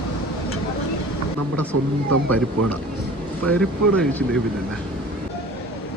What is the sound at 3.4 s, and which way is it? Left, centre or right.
Speech, centre.